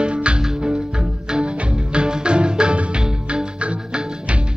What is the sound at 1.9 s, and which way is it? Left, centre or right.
Music, right.